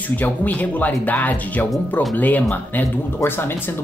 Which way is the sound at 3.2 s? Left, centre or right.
Left.